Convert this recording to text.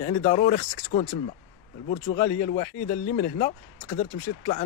يعني ضروري خصك تكون تما. البرتغال هي الوحيدة اللي من هنا تقدر تمشي تطلع.